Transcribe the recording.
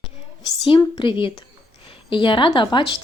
Всім привіт! Я рада бачити.